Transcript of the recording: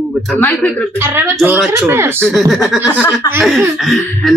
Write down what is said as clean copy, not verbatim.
በጣም ማይኩ ይቅርብህ። ጆሯቸውን።